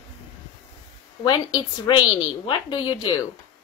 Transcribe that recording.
When it's rainy, what do you do?